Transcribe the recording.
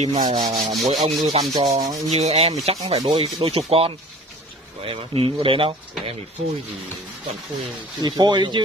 Chim này là mỗi ông cứ găm cho như em thì chắc cũng phải đôi chục con. Của em á? Ừ, có đến đâu? Của em thì phôi thì toàn phôi. Thì phôi chứ.